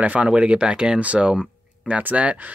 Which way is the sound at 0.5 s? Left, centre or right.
Right.